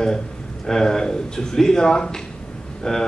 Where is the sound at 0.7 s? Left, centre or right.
Centre.